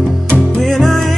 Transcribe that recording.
When I